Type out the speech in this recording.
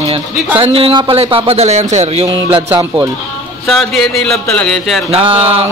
Yan. Saan nyo nga pala ipapadala yan, sir, yung blood sample? Sa DNA lab talaga yan, sir. Ng